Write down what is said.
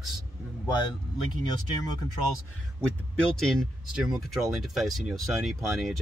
By linking your steering wheel controls with the built-in steering wheel control interface in your Sony Pioneer.